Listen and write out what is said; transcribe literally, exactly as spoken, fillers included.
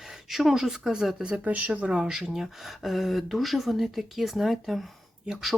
Що можу сказати за перше враження? Е, Дуже вони такі, знаєте, як.